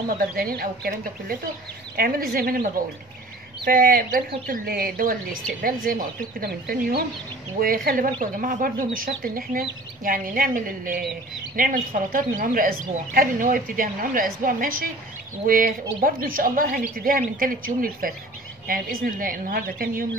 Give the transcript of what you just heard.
هم بردانين أو الكلام ده كلته، اعملي زي ما أنا ما بقول لك. فبنحط دواء الاستقبال زي ما قلت لكم كده من تاني يوم. وخلي بالكم يا جماعة برده مش شرط ان إحنا يعني نعمل خلطات من عمر أسبوع، حابب ان هو يبتديها من عمر أسبوع ماشي، وبرده ان شاء الله هنبتديها من تالت يوم للفرخ، يعني بإذن الله النهارده تاني يوم.